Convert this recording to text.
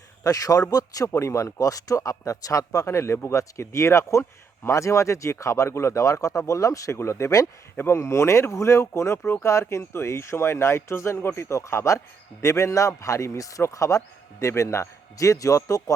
তাই সর্বোচ্চ পরিমাণ কষ্ট আপনার ছাদ বাগানে লেবু গাছকে দিয়ে রাখুন। মাঝে মাঝে যে খাবারগুলো দেওয়ার কথা বললাম সেগুলো দেবেন এবং মনের ভুলেও কোনো প্রকার কিন্তু এই সময় নাইট্রোজেন গঠিত খাবার দেবেন না, ভারী মিশ্র খাবার দেবেন না। যে যত